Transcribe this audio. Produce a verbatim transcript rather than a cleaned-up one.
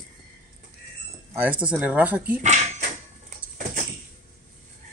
A esta se le raja aquí.